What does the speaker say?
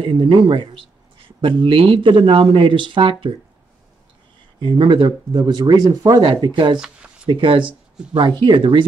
In the numerators, but leave the denominators factored. And remember, there was a reason for that, because right here, the reason